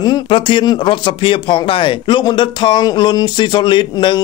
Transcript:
ប្រធានរដ្ឋសភាផងដែរ។ លោកបណ្ឌិតថងលុនស៊ីសូលីតនិង